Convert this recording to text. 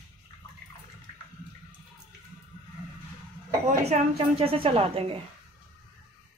और इसे हम चमचे से चला देंगे।